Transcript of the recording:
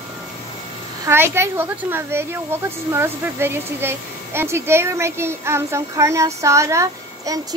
Hi guys, welcome to my video. Welcome to Small Super Videos today. And today we're making some carne asada. And